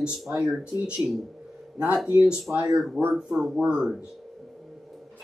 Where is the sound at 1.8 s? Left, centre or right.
Right.